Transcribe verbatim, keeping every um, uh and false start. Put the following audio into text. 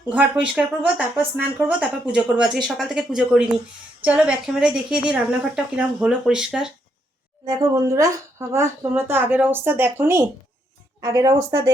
ঘর পরিষ্কার করব, তারপর স্নান করব, তারপর পুজো করবো। আজকে সকাল থেকে পুজো করিনি। চলো ব্যাক ক্যামেরায় দেখিয়ে দিই রান্নাঘরটা কিরম হলো পরিষ্কার। দেখো বন্ধুরা, বাবা তোমরা তো আগের অবস্থা দেখোনি, আগের অবস্থা।